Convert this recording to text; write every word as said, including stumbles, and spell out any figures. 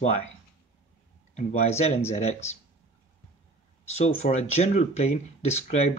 Y, and Y Z and Z X. So for a general plane described